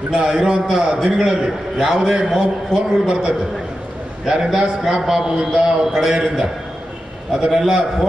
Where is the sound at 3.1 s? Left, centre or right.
Right.